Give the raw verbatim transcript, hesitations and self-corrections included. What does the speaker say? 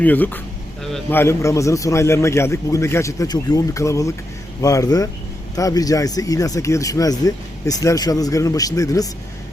Bilmiyorduk. Evet. Malum Ramazan'ın son aylarına geldik. Bugün de gerçekten çok yoğun bir kalabalık vardı. Tabiri caizse iğne atsak yere düşmezdi. Ve sizler şu an ızgaranın başındaydınız.